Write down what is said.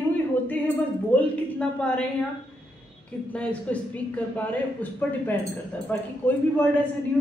हुए होते हैं, बस बोल कितना पा रहे हैं आप, कितना इसको स्पीक कर पा रहे हैं, उस पर डिपेंड करता है। बाकी कोई भी वर्ड ऐसा नहीं।